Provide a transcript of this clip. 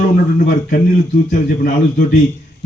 ఉన్నటువంటి వారి కన్నీళ్లు తూర్చాలని చెప్పిన ఆలోచనతోటి.